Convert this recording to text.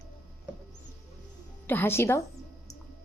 একটু হাসি দাও।